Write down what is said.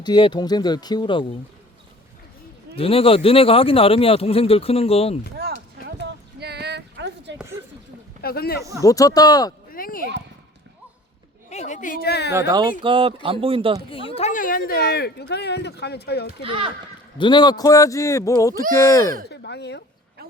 뒤에 동생들 키우라고. 너네가 하기 나름이야, 동생들 크는 건. 야, 잘하자. 네. 알아서 잘 키울 수 있지. 야, 근데 놓쳤다. 선생님. 형님 그때 있잖아요. 야, 나올까? 안 보인다. 그 6학년 형들 가면 저희 어떻게 돼요? 너네가 커야지 뭘 어떻게. 저희 망해요?